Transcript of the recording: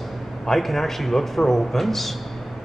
I can actually look for opens.